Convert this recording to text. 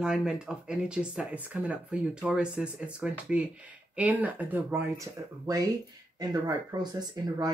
Alignment of energies that is coming up for you, Tauruses, it's going to be in the right way, in the right process, in the right.